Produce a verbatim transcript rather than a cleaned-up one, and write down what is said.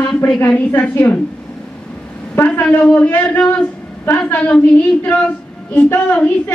Más precarización. Pasan los gobiernos, pasan los ministros y todos dicen.